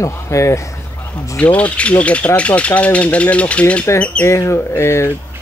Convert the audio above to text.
Yo lo que trato acá de venderle a los clientes es